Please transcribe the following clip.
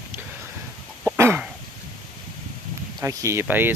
ถ้าขี่ไป